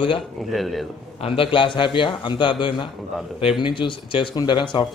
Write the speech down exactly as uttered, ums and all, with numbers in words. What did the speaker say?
లేదు లేదు. అంతా క్లాస్ హ్యాపీయా? అంతా అర్థమైందా? అంతా అర్థం. రేపు నుంచి చూసి చేసుకుంటారా సాఫ్ట్వేర్?